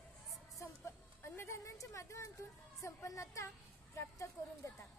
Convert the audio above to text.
अन्नधान्यांच्या माध्यमातून संपन्नता प्राप्त करून देतात.